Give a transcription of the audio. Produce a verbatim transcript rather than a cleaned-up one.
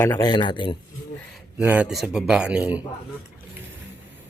Na kaya natin. Na natin sa baba na yun.